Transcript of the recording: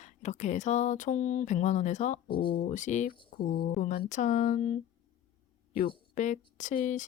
이렇게 해서 총 100만 원에서 59만 1,670.